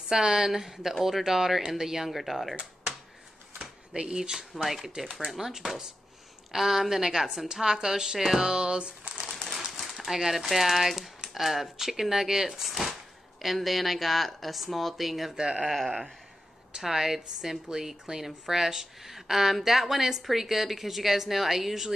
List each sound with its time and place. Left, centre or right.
0.1 s a woman's voice: centre
3.9 s a woman's voice: right
9.7 s a sound: centre
10.4 s a woman's voice: centre
15.3 s speech: right
15.6 s speech: centre
16.7 s a woman's voice: centre